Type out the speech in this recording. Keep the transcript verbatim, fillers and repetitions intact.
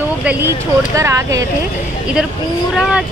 दो गली छोड़कर आ गए थे। इधर पूरा।